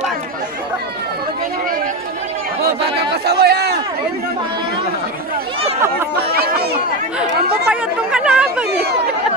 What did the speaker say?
Oh, bata pasaway ah! Ang papayat ng kalaban eh.